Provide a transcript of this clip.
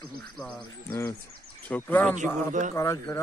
Durmuşlar. Evet. Çok güzel. Buranın da adı Burada- Qaragörən.